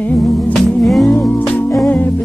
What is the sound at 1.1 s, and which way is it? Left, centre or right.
Music, left.